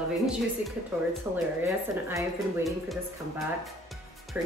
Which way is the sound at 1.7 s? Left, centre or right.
Centre.